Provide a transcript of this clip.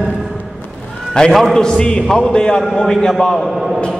I have to see how they are moving about.